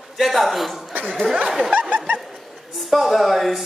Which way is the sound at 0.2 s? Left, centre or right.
Centre.